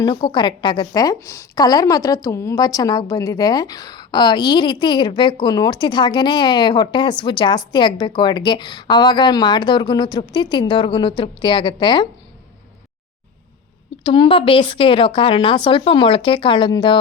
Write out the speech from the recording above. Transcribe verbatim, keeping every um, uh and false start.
ಅನ್ನಕ್ಕೂ correct ಆಗುತ್ತೆ. Colour ಮಾತ್ರ ತುಂಬ ಚೆನ್ನಾಗಿ ಬಂದಿದೆ. ಈ ರೀತಿ ಇರಬೇಕು, ನೋಡ್ತಿದ್ದ ಹಾಗೇ ಹೊಟ್ಟೆ ಹಸಿವು ಜಾಸ್ತಿ ಆಗಬೇಕು ಅಡುಗೆ. ಆವಾಗ ಮಾಡಿದವ್ರಿಗೂ ತೃಪ್ತಿ, ತಿಂದವ್ರಿಗೂ ತೃಪ್ತಿ ಆಗುತ್ತೆ. ತುಂಬ ಬೇಸಿಗೆ ಇರೋ ಕಾರಣ ಸ್ವಲ್ಪ ಮೊಳಕೆ ಕಾಳಿಂದ.